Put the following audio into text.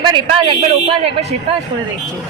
একবার এপাশ একবার ওপাশ একবার সেপাশ করে দেখছি।